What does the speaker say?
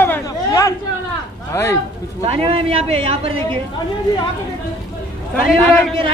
Sania ma'am यहाँ पे, यहाँ पर देखिए। सानिया मैम।